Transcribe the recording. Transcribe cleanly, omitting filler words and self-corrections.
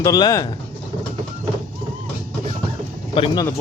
தொல்லை பாரு, இன்னும் அந்த.